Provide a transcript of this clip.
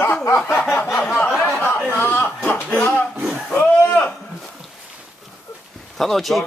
Ta nå og kikk.